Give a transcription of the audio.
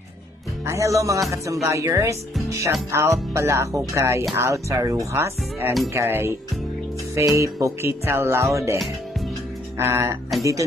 Hello mga katambayers! Shout out pala ako kay Alta Rujas and kay Faye Poquita Laude. Andito.